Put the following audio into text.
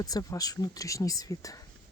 Це ваш внутрішній світ.